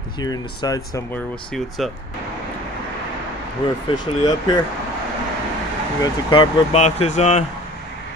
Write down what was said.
Here in the side somewhere, we'll see what's up. We're officially up here. We got the cardboard boxes on.